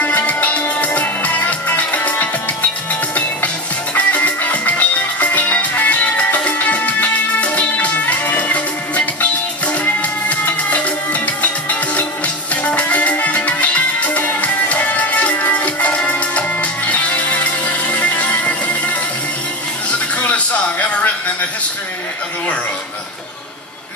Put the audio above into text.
This is the coolest song ever written in the history of the world.